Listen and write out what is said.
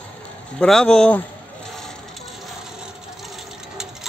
Браво!